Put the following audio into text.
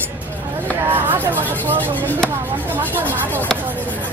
அதாவது ஆட்டோ ஓட்ட போக 2 1.5 மாதம் ஆட்டோ ஓட்ட போகுது.